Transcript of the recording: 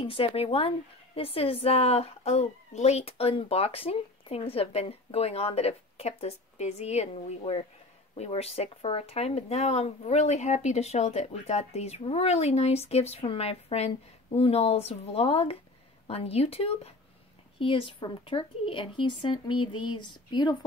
Thanks everyone. This is a late unboxing. Things have been going on that have kept us busy, and we were sick for a time, but now I'm really happy to show that we got these really nice gifts from my friend Unal's vlog on YouTube. He is from Turkey, and he sent me these beautiful